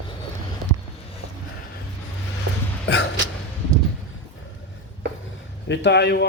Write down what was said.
Вітаю.